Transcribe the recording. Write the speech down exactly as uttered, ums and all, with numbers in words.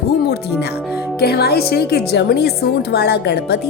મૂર્તિના. કહેવાય છે કે જમણી સૂંઠવાળા ગણપતિ.